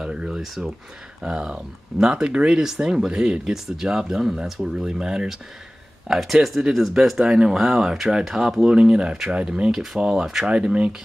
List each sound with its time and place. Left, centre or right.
0.0 s speech: centre